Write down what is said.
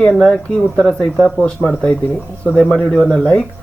Key ಉತ್ತರ ಸಹಿತ post ಮಾಡ್ತಾ ಇದ್ದೀನಿ. ಸೊ ದಯಮಾಡಿ ವಿಡಿಯೋನ ಲೈಕ್.